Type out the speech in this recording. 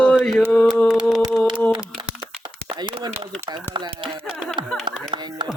You. อายุ วัณโณ สุขัง พลัง.